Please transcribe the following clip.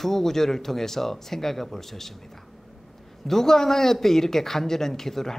두 구절을 통해서 생각해 볼 수 있습니다. 누가 하나님 앞에 이렇게 간절한 기도를